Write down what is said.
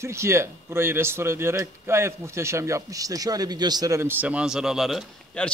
Türkiye burayı restore ederek gayet muhteşem yapmış. İşte şöyle bir gösterelim size manzaraları.